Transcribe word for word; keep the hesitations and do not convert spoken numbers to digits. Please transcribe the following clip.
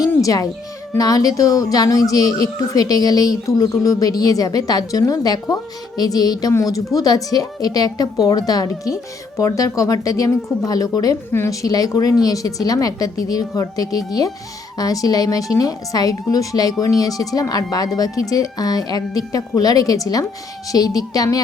যায়, নাহলে তো জানোই যে একটু ফেটে গেলেই তুলো টুলো বেরিয়ে যাবে। তার জন্য দেখো এই যে এইটা মজবুত আছে, এটা একটা পর্দা আর কি। পর্দার কভারটা দিয়ে আমি খুব ভালো করে সেলাই করে নিয়ে এসেছিলাম একটা দিদির ঘর থেকে গিয়ে সেলাই মেশিনে সাইডগুলো সেলাই করে নিয়ে এসেছিলাম। আর বাদ বাকি যে একদিকটা খোলা রেখেছিলাম সেই দিকটা আমি।